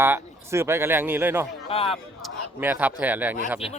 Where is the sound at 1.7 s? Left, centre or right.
Centre.